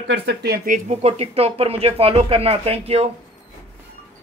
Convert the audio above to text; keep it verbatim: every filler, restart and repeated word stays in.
कर सकते हैं। फेसबुक और टिकटॉक पर मुझे फॉलो करना। Thank you.